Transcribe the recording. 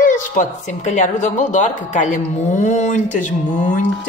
Pode sempre calhar o Dumbledore, que calha muitas, muitas.